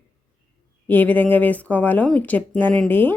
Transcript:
ఏ విధంగా వేసుకోవాలో మీకు చెప్తున్నానండి.